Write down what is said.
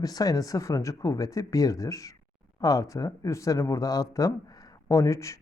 Bir sayının sıfırıncı kuvveti 1'dir. Artı üstlerini burada attım. 13.